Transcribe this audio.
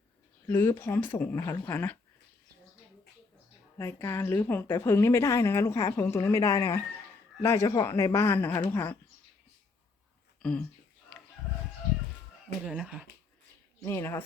รื้อพร้อมส่งนะคะ ลูกค้านะ รายการรื้อพร้อมแต่เพิงนี่ไม่ได้นะคะ ลูกค้าเพิงตรงนี้ไม่ได้นะคะ ได้เฉพาะในบ้านนะคะ ลูกค้า นี่เลยนะคะ นี่นะคะ